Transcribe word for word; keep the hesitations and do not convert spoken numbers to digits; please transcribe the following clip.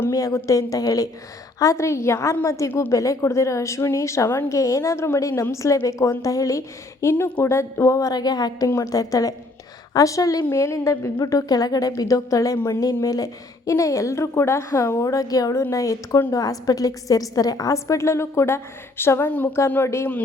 ಕಮ್ಮಿ ಆಗುತ್ತೆ ಅಂತ ಹೇಳಿ. ಆದರೆ ಯಾರ ಮಾತಿಗೂ ಬೆಲೆ ಕೊಡದಿರೋ ಅಶ್ವಿನಿ ಶ್ರವಣ್ಗೆ ಏನಾದರೂ ಮಾಡಿ ನಂಬಿಸ್ಲೇಬೇಕು ಅಂತ ಹೇಳಿ ಇನ್ನೂ ಕೂಡ ಓವರಾಗಿ ಆ್ಯಕ್ಟಿಂಗ್ ಮಾಡ್ತಾ ಇರ್ತಾಳೆ. ಅಷ್ಟರಲ್ಲಿ ಮೇಲಿಂದ ಬಿದ್ದುಬಿಟ್ಟು ಕೆಳಗಡೆ ಬಿದ್ದೋಗ್ತಾಳೆ ಮಣ್ಣಿನ ಮೇಲೆ. ಇನ್ನು ಎಲ್ಲರೂ ಕೂಡ ಓಡೋಗಿ ಅವಳನ್ನ ಎತ್ಕೊಂಡು ಹಾಸ್ಪಿಟ್ಲಿಗೆ ಸೇರಿಸ್ತಾರೆ. ಹಾಸ್ಪಿಟ್ಲಲ್ಲೂ ಕೂಡ ಶ್ರವಣ್ ಮುಖ ನೋಡಿ.